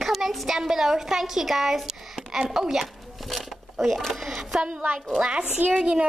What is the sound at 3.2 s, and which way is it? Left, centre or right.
Speech, centre.